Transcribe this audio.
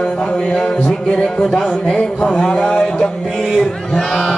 जिक्र खुदा में खोया। नाराए तकबीर।